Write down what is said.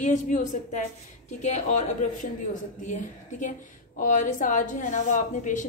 भी हो सकता है, ठीक है, और अब्रप्शन भी हो सकती है, ठीक है। और साथ जो है ना वो आपने पेशेंट।